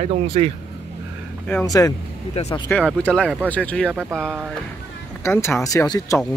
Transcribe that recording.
東西，樣先，記得 subscribe，俾隻 like，幫我 share 出去啊，拜拜。間茶室有啲撞。